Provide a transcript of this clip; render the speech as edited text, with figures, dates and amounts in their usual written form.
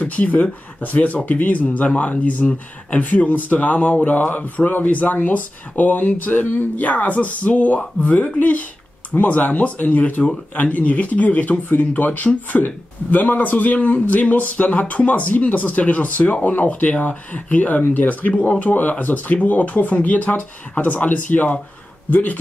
Perspektive, das wäre es auch gewesen, sag mal, an diesen Entführungsdrama oder Thriller, wie ich sagen muss. Und ja, es ist so wirklich, wo man sagen muss, in die richtige Richtung für den deutschen Film. Wenn man das so sehen muss, dann hat Thomas Sieben, das ist der Regisseur und auch der das Drehbuchautor, also als Drehbuchautor fungiert hat, hat das alles hier wirklich